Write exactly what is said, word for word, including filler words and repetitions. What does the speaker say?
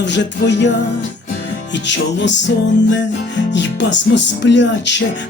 Вже твоя, і чоло сонне, і пасмо спляче.